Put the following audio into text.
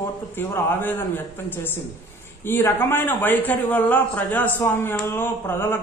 Court తీవ్ర ఆవేదన వ్యక్తం చేసింది. ఈ రకమైన వైఖరి వల్ల ప్రజాస్వామ్యంలో ప్రజల